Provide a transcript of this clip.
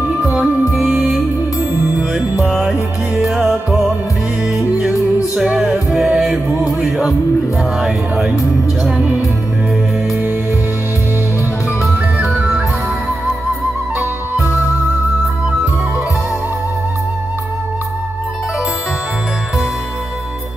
Còn đi, người mai kia còn đi, nhưng sẽ về vui ấm lại anh chẳng thề.